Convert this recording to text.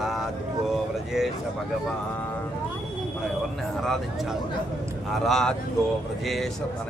ఆరాధ్యో వ్రజేశ భగవాన్. మనం ఎవరిని ఆరాధించాలి? ఆరాధ్యో వ్రజేశ తన.